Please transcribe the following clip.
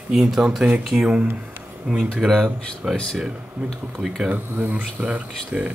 E então tem aqui um integrado, que isto vai ser muito complicado de mostrar, que isto é.